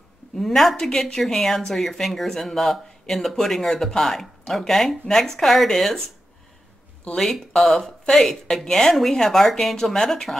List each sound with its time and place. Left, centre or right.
0.7 s speech: centre
7.2 s speech: centre
8.9 s speech: centre
9.9 s speech: centre